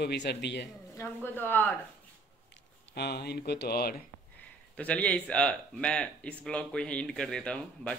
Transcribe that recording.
भी सर्दी है। हमको तो और। हाँ, इनको तो और। तो चलिए मैं इस ब्लॉग को यहीं एंड कर देता हूँ। बाकी।